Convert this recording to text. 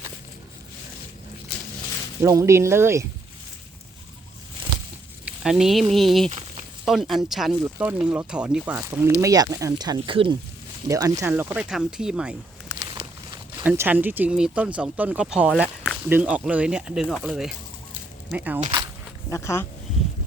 ลงดินเลย อันนี้มี ต้นอัญชันอยู่ต้นหนึ่งเราถอนดีกว่า ตรงนี้ไม่อยากให้อัญชันขึ้น เดี๋ยวอัญชันเราก็ไปทำที่ใหม่ อัญชันที่จริงมีต้นสองต้นก็พอละ ดึงออกเลยเนี่ย ดึงออกเลย ไม่เอา นะคะ